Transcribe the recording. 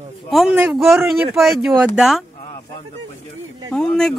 Умный в гору не пойдет, да? Умный.